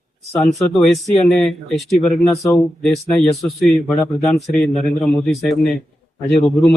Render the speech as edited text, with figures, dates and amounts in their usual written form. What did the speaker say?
સાંસદો એસસી અને એસટી વર્ગના સૌ દેશના યશસ્વી વડાપ્રધાન શ્રી નરેન્દ્ર મોદી સાહેબને આજે રૂબરૂ.